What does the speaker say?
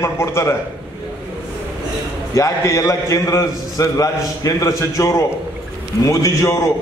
ಮಾಡ್ಕೊಡ್ತಾರೆ. ಯಾಕೆ ಎಲ್ಲ ಕೇಂದ್ರ ಸಚಿವರು ಮೋದಿಜಿಯವರು.